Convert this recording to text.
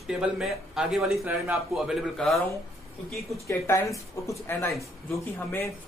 table में आगे वाली स्लाइड में आपको अवेलेबल करा रहा हूं, क्योंकि कुछ कैटायंस और कुछ एनायंस जो कि हमें